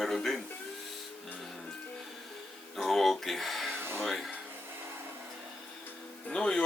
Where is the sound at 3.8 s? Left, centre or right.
Right.